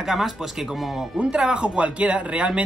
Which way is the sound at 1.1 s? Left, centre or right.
Right.